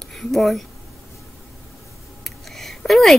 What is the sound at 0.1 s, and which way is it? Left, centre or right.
Speech, centre.